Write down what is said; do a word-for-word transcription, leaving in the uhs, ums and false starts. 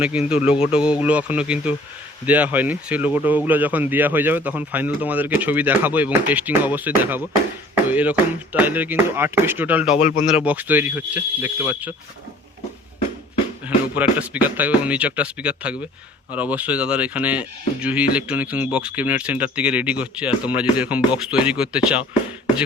কিন্তু লোগো টোগোগুলো এখনও কিন্তু দেওয়া হয়নি। সেই লোগো টোগোগুলো যখন দেওয়া হয়ে যাবে, তখন ফাইনাল তোমাদেরকে ছবি দেখাবো এবং টেস্টিং অবশ্যই দেখাবো। তো এরকম স্টাইলের কিন্তু আট piece total double পনেরো বক্স তৈরি হচ্ছে, দেখতে পাচ্ছ। এখানে উপরে একটা স্পিকার থাকবে এবং নিচে একটা স্পিকার থাকবে। আর অবশ্যই দাদার এখানে জুহি ইলেকট্রনিক্স এবং box cabinet centre থেকে রেডি করছে। আর তোমরা যদি এরকম বক্স তৈরি করতে চাও যে।